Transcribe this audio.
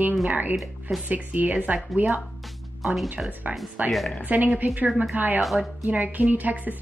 Being married for 6 years, like we are on each other's phones, like sending a picture of Micaiah, or, you know, can you text this